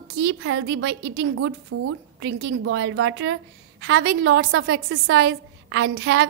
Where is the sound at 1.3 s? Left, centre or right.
Right.